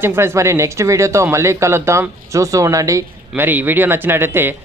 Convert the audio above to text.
Friends, మరి next వీడియోతో మళ్ళీ కలుద్దాం, చూస్తూ ఉండండి. మరి ఈ వీడియో నచ్చినట్టయితే.